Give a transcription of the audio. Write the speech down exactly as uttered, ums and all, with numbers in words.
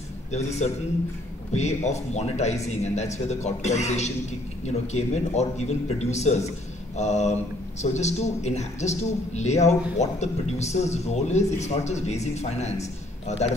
There was a certain way of monetizing, and that's where the corporatization you know came in, or even producers. Um, so just to in, just to lay out what the producer's role is, it's not just raising finance. Uh, that.